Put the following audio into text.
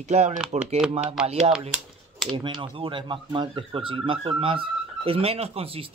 Reciclable porque es más maleable, es menos dura, es menos consistente.